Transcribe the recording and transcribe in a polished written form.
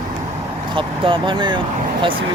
답답하네요. 가슴이.